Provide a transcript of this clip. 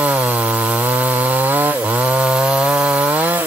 (no speech)